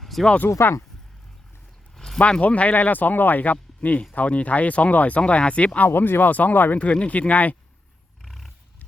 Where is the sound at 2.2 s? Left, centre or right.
Left.